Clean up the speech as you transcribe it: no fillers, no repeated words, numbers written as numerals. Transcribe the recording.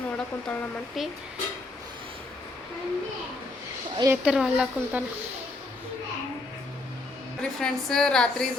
ನೋಡಕ್ ಕುಂತಾಳ ನಮ್ಮ ಅಂಟಿ. ಎತ್ತರ ಅಲ್ಲ ಕುಂತಾನ. ರೀ ಫ್ರೆಂಡ್ಸ್, ರಾತ್ರಿ.